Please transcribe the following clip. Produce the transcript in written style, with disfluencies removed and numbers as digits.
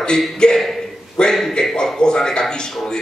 Che quelli che qualcosa ne capiscono dei